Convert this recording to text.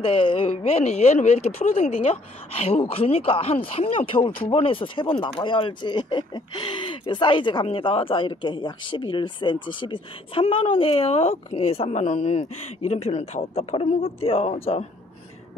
얘는 왜 이렇게 푸르등등이요? 아유, 그러니까 한 3년 겨울 두 번에서 세 번 나봐야 알지. 사이즈 갑니다. 자, 이렇게 약 11cm, 12, 3만원이에요. 3만원은 이름표는 다 어디다 팔아먹었대요. 자.